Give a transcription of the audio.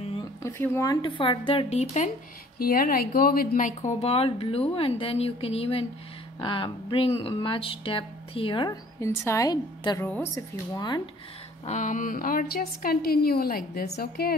If you want to further deepen, here I go with my cobalt blue, and then you can even bring much depth here inside the rose if you want, or just continue like this. Okay,